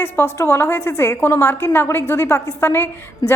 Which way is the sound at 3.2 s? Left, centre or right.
Left.